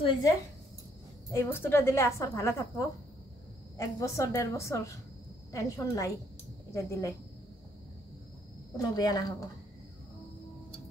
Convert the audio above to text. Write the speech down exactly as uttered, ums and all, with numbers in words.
এই যে এই বস্তুটা দিলে আচার ভালো থাকবো এক বছর দেড় বছর, টেনশন নাই। এটা দিলে কোনো বেয়া না হবো।